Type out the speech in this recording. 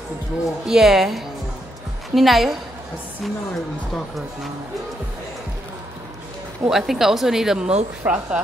The drawer. Yeah. Ninayo? Asinayo in stock right now. Oh, I think I also need a milk frother.